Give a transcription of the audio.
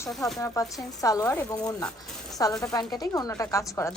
সাথে আপনারা পাচ্ছেন সালোয়ার এবং ওড়না। সালোয়ারটা প্যান্ট কাটিং, ওড়নাটা কাজ করা।